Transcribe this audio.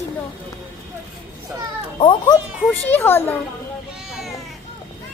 ও খুব খুশি হলো।